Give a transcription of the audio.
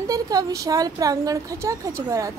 मंदिर का विशाल प्रांगण खचाखच भरा था।